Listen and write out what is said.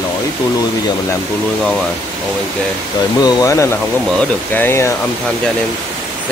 Lỗi tua lui, bây giờ mình làm tua lui ngon rồi. Ok, trời mưa quá nên là không có mở được cái âm thanh cho anh em.